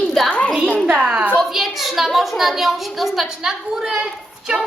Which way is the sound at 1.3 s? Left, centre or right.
Centre.